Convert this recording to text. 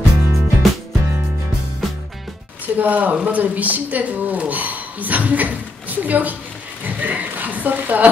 제가 얼마 전에 미싱 때도 2, 3일간 충격이 갔었다.